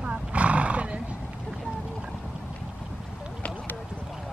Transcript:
Finished.